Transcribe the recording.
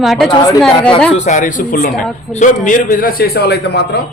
మాట చూస్తున్నారు కదా. శారీస్ ఫుల్ ఉన్నాయి. సో మీరు బిజినెస్ చేసే వాళ్ళైతే మాత్రం.